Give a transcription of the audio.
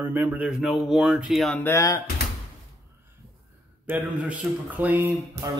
Remember, there's no warranty on that. Bedrooms are super clean. Hardly